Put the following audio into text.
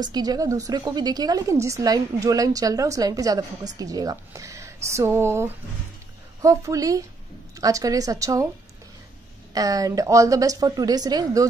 कीजिएगा, दूसरे को भी देखिएगा, लेकिन जो लाइन चल रहा है उस लाइन पे ज़्यादा फोकस कीजिएगा। सो होपफुली आज का रेस अच्छा हो and all the best for today's race. Those